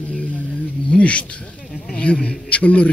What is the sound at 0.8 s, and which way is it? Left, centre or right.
A man's voice, left.